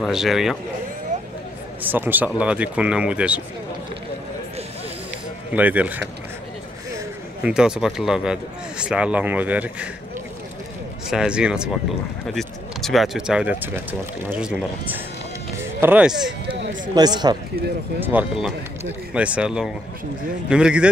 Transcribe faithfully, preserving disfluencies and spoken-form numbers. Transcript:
الجارية. السوق ان شاء الله غادي يكون نموذجي، الله يدير الخير. نبداو تبارك الله بعد السلعة، اللهم بارك، سلعه زينة تبارك الله. هذه تبعت وتعاودات تبعت تبارك الله جوج المرات. الرئيس الله يسخر تبارك الله، الله يسهل. المرقده.